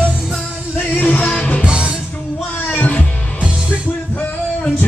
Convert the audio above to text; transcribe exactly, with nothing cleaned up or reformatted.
My lady like the finest wine. Stick with her and